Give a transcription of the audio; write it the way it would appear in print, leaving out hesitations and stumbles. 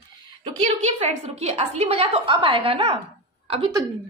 रुकिए रुकिए फ्रेंड्स रुकिए, असली मजा तो अब आएगा ना, अभी तो।